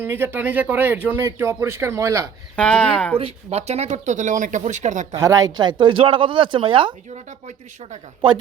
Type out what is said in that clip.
নিজেরটা নিজে করে, এর জন্য একটু অপরিষ্কার ময়লা। যদি বাচ্চা না করতো তাহলে অনেকটা পরিষ্কার থাকতো। হ্যাঁ, রাইট রাইট। তো এই জোড়াটা কত যাচ্ছে ভাইয়া? এই জোড়াটা 3500 টাকা।